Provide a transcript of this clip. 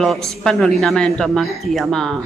Spannolinamento a Mattia, ma.